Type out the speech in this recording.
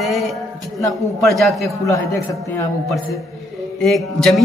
कितना ऊपर जाके खुला है, देख सकते हैं आप। ऊपर से एक जमीन।